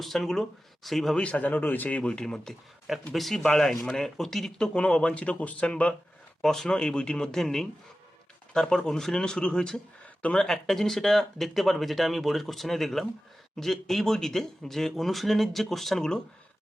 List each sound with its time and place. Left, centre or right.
0.0 s speech: centre
1.1 s a man's voice: left; by 2.6 s centre
2.8 s speech: centre; by 5.9 s left
6.4 s speech: centre